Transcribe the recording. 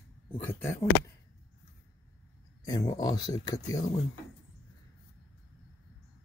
We'll cut that one. And we'll also cut the other one.